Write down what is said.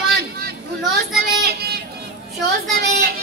One who knows the way, shows the way.